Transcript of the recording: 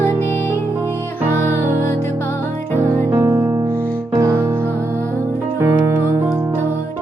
হাত বাড়ালে কাহার।